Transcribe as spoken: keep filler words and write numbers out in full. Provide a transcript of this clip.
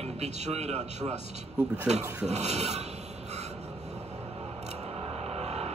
Betrayed our trust. Who betrayed the trust?